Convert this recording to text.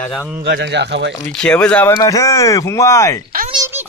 आजां गाजां जाखाबाय। बिखायाबो जाबाय माथो फंबाय।